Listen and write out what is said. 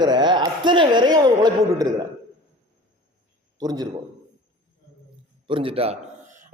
அத்தனை பேரையும் அவன் குழப்பி விட்டுட்டு இருக்கிறான். புரிஞ்சிருக்கும், புரிஞ்சுட்டா?